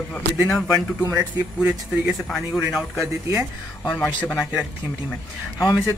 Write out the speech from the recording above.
Within 1 to 2 minutes ये पूरे अच्छे तरीके से पानी को रेन आउट कर देती है और मॉइस्चर बना के रखती है मिट्टी में। हम इसे।